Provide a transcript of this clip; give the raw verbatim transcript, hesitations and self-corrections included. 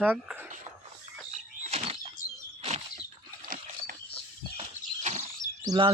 শাক। লাল।